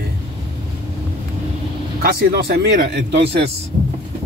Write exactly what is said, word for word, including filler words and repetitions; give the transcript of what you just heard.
Casi no se mira. Entonces.